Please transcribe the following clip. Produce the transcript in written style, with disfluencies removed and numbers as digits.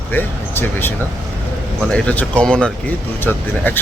এর চেয়ে বেশি না, মানে এটা হচ্ছে কমন আর কি, 2-4 দিন এক।